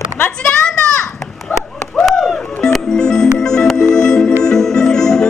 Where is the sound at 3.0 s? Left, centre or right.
Centre.